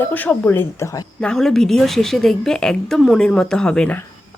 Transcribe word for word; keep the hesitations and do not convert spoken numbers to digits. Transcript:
দেখো সব বলে দিতে হয়, না হলে ভিডিও শেষে দেখবে একদম মনের মতো হবে না।